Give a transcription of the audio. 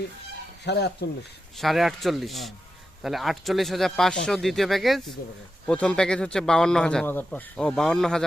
48.5। 48.5। তাহলে 48,500 দ্বিতীয় প্যাকেজ। প্রথম প্যাকেজ হচ্ছে 52,000। 52,500। ও, 52,000।